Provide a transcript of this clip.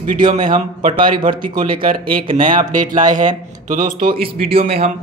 Video में हम पटवारी भर्ती को लेकर एक नया अपडेट लाए हैं। तो दोस्तों इस वीडियो में हम